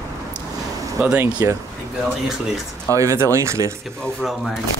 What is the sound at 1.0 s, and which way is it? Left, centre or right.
Speech, right.